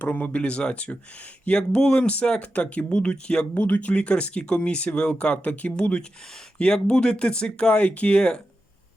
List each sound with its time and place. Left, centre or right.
0.0 s speech: left